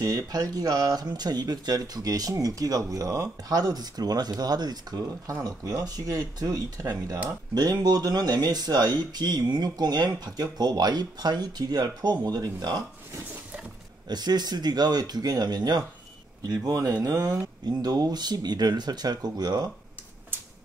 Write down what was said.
8기가 3200짜리 2개 16기가고요. 하드디스크를 원하셔서 하드디스크 하나 넣고요. 시게이트 2테라입니다. 메인보드는 MSI B660M 박격포 와이파이 DDR4 모델입니다. SSD가 왜 두 개냐면요. 1번에는 윈도우 11을 설치할 거고요.